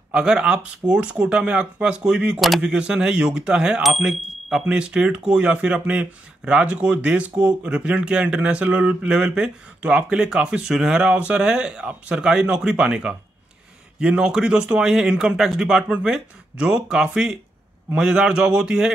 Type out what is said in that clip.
अगर आप sports quota में आपके पास कोई भी क्वालिफिकेशन है, योग्यता है, आपने अपने स्टेट को या फिर अपने राज्य को, देश को रिप्रेजेंट किया इंटरनेशनल लेवल पे, तो आपके लिए काफ़ी सुनहरा अवसर है आप सरकारी नौकरी पाने का। ये नौकरी दोस्तों आई है income tax department में, जो काफ़ी मज़ेदार जॉब होती है।